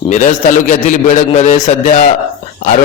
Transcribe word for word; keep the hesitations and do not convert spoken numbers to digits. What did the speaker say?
मिरज तालुक्यातील बेडगमध्ये सध्या आरोग्य.